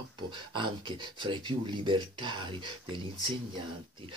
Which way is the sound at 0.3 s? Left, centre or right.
Centre.